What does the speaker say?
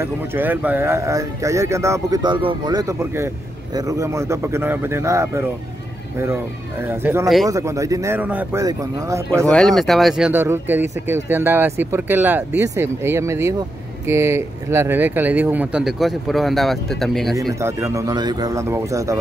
Con mucho él, que ayer que andaba un poquito algo molesto porque el Ruth se molestó porque no había vendido nada, pero así son las cosas, cuando hay dinero no se puede, cuando no se puede. Joel me estaba diciendo Ruth que dice que usted andaba así porque ella me dijo que la Rebeca le dijo un montón de cosas y por eso andaba usted también así. Me estaba tirando, no le digo que hablando babosadas, estaba.